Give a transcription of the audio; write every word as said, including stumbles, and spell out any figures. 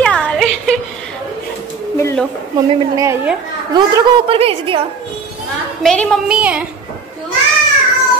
यार मिल लो, मम्मी मिलने आई है। रुद्र को ऊपर भेज दिया, मेरी मम्मी है।